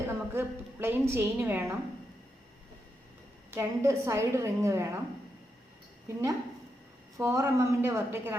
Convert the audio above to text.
നമുക്ക് plain chain വേണം, 2 side ring വേണം, പിന്നെ 4 mm വെർട്ടിക്കൽ.